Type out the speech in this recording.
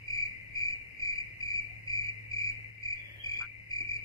(no speech)